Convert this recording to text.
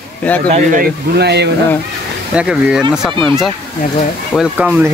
यहाँको भ्यू हेर्न सक्नुहुन्छ। यहाँको welcome.